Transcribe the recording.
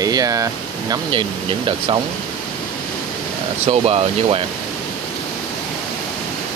Ngắm nhìn những đợt sóng xô bờ như các bạn.